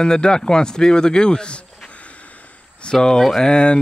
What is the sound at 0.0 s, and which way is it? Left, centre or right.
A man's voice, left.